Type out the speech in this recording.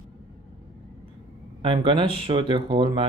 I'm gonna show the whole